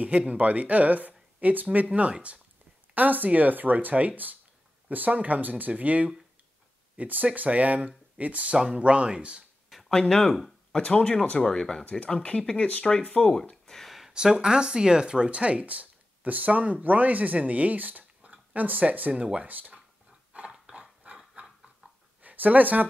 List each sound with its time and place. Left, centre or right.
0.3 s speech: right
1.9 s speech: right
2.9 s speech: right
9.8 s speech: centre
12.1 s speech: left
13.7 s a sound: centre
14.4 s speech: right
19.1 s speech: right
19.4 s speech: right
20.3 s dog: right
21.0 s a sound: right
22.2 s speech: right